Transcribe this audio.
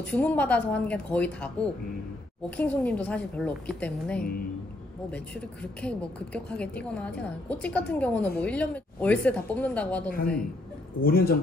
주문 받아서 한 게 거의 다고 워킹 손님도 사실 별로 없기 때문에 뭐 매출이 그렇게 뭐 급격하게 뛰거나 하진 않아요. 꽃집 같은 경우는 뭐 1년 월세 다 뽑는다고 하던데. 한 5년 전.